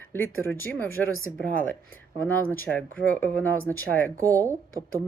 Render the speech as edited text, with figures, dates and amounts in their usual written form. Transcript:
Літеру G ми вже розібрали. Вона означає goal, тобто.